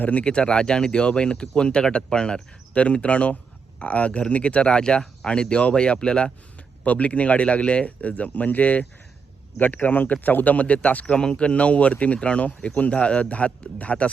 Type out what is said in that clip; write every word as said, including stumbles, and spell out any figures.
घरनिकीचा राजा आणि देवाबाई नक्की कोणत्या गटात पळणार? तर मित्रांनो, आ- घरनिकीचा राजा आणि देवाबाई आपल्याला पब्लिकने गाडी लागली आहे, ज- म्हणजे गट क्रमांक चौदामध्ये तास क्रमांक नऊवरती मित्रांनो. एकूण दहा दहा दहा तास.